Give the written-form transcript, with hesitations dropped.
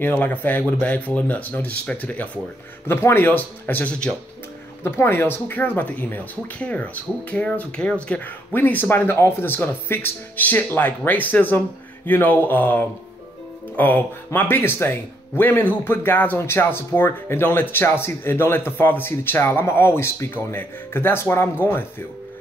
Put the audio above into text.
You know, like a fag with a bag full of nuts. No disrespect to the F word. But the point is, that's just a joke. The point is, who cares about the emails? Who cares? Who cares? Who cares? Who cares? We need somebody in the office that's going to fix shit like racism. You know, my biggest thing, women who put guys on child support and don't let the child see and don't let the father see the child. I'ma always speak on that because that's what I'm going through.